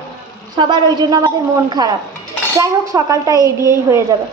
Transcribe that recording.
সবার ওই জন্য আমাদের মন খারাপ। যাই হোক, সকালটা এই দিয়েই হয়ে যাবে।